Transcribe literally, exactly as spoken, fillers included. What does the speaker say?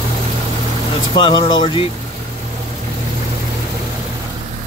That's a five hundred dollar Jeep.